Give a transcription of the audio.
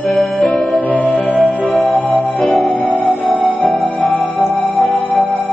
(no speech)